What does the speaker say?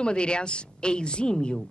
Madeirense é exímio.